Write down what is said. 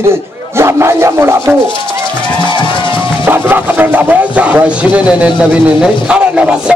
Yamanya mulamu. Bantu ba Katonda bweza. Bwashinene nenda binene. Kale no.